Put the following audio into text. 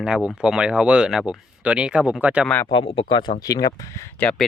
นะครับผมพวงมาลัย power นะครับผมตัวนี้ครับผมก็จะมาพร้อมอุปกรณ์ 2 ชิ้นครับจะเป็น